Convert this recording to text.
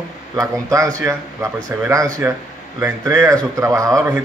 La constancia, la perseverancia, la entrega de sus trabajadores y